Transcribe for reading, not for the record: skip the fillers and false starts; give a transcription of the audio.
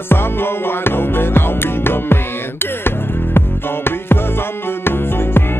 I blow, I know that I'll be the man. Yeah. All because I'm the new.